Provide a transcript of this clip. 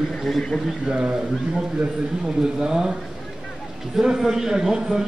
Pour le produit le jument qui l'a sailli, Mendoza. C'est la famille, la grande famille.